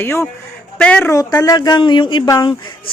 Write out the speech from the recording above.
Pero talagang yung ibang